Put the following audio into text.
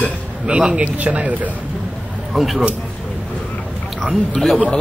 Meaning ಹೆಂಗ್ ಚೆನ್ನಾಗಿದೆ ಕಡೆ. ಹಂಗೆ ಶುರು ಆಗುತ್ತೆ. ಅನ್ಬಿಲೀವಬಲ್.